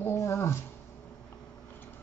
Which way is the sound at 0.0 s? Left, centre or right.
Left.